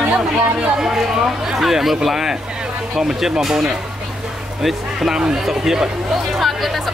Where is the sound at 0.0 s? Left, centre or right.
Right.